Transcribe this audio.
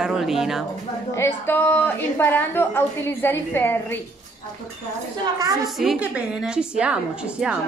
Carolina. E sto imparando a utilizzare i ferri. Se la cava Sì, più che bene. Ci siamo, ci siamo.